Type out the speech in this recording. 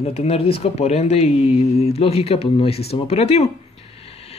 No tener disco, por ende y lógica, pues no hay sistema operativo.